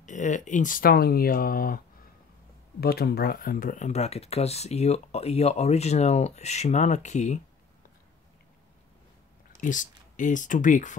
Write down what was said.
Installing your bottom bracket, because your original Shimano key is too big.